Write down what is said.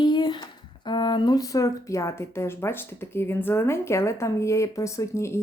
І 0,45 теж, бачите, такий він зелененький, але там є присутній і